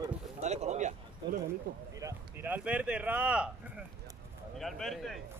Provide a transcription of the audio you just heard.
Dale, Colombia. Dale, bonito. Tira al verde, Ra. Tira al verde.